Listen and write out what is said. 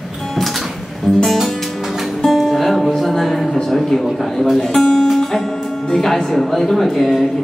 其實咧，我本身咧係想叫我隔離位靚仔，你介紹我哋今日嘅。